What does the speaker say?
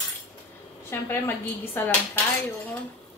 Siyempre, magigisa lang tayo.